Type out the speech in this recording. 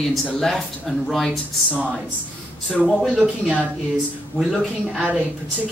Into left and right sides. So what we're looking at is we're looking at a particular